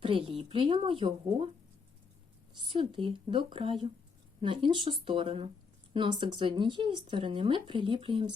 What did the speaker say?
Приліплюємо його сюди, до краю, на іншу сторону. Носик з однієї сторони ми приліплюємо.